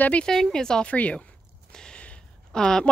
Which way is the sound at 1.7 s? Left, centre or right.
Centre.